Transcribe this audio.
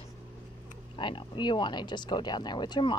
I know, you want to just go down there with your mom.